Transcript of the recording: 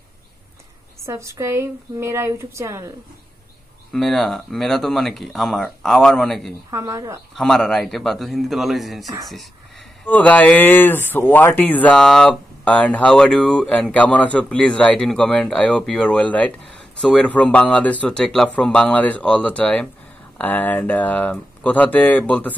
Subscribe मेरा YouTube channel. মেরা, মেরা তো মানে কি? আমার। আওয়ার মানে কি? हमारा। হামারা, রাইট। বা তুই হিন্দিতে ভালোই শিখছিস। So guys, what is up and how are you and কেমন আছো? Please write in comment. I hope you are well, right? So we are from Bangladesh, so take love from Bangladesh all the time. And কোথাতে বলতেছে।